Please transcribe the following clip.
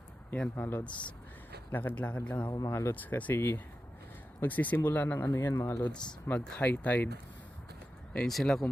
Yan mga lods. Lakad-lakad lang ako mga lods kasi magsisimula ng ano yan mga lods, mag high tide. Ayun sila.